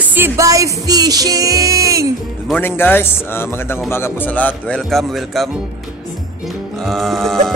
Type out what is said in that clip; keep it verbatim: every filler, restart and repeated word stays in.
Sibay Fishing! Good morning, guys. Ah, magandang umaga po sa lahat. Welcome, welcome. Ah,